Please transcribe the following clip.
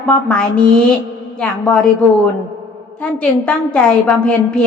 มอบหมายนี้อย่างบริบูรณ์ ท่านจึงตั้งใจบำเพ็ญเพียร